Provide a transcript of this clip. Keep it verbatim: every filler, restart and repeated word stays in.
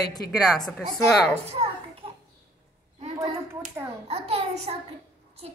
Ai, que graça, pessoal. Eu tenho um soco. Eu tenho um soco.